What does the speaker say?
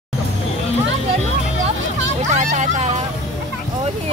เดี๋ยวลูกเดี๋ยวไม่ทัน ตายตายตายแล้ว โอ้ย